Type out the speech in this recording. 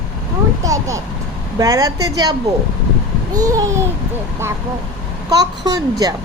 বেড়াতে যাব। কখন যাব?